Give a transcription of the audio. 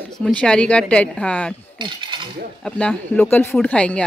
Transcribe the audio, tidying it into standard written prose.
मुंशियारी का हाँ अपना लोकल फूड खाएंगे।